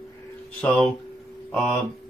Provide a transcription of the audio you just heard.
So